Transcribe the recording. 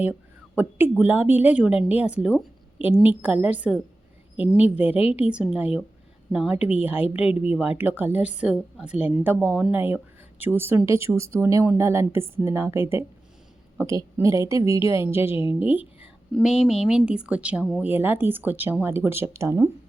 ఒట్టి గులాబీలే చూడండి, అసలు ఎన్ని కలర్స్, ఎన్ని వెరైటీస్ ఉన్నాయో. నాటువి, హైబ్రిడ్వి, వాటిలో కలర్స్ అసలు ఎంత బాగున్నాయో చూస్తుంటే చూస్తూనే ఉండాలనిపిస్తుంది నాకైతే. ఓకే, మీరైతే వీడియో ఎంజాయ్ చేయండి. మేము ఏమేమి తీసుకొచ్చాము, ఎలా తీసుకొచ్చాము అది కూడా చెప్తాను.